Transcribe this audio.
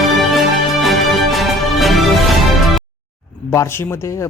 बार्शीमध्ये.